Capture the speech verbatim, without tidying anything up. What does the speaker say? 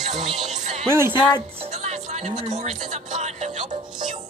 Really sad? The last line of the chorus is a pun. Nope. You.